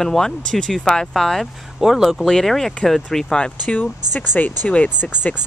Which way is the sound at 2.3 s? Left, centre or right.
Centre.